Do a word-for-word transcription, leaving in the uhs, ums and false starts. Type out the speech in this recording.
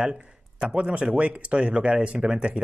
Tampoco tenemos el wake, esto de desbloquear es simplemente girar.